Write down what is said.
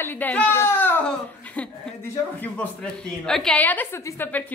Lì dentro. Ciao! Diciamo che è un po' strettino. Ok, adesso ti sto per chiudere.